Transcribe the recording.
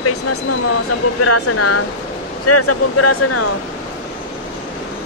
Face mask mo, 10 piraso na. Sir, 10 piraso na oh.